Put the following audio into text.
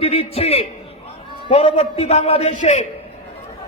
দিচ্ছি, পরবর্তী বাংলাদেশে।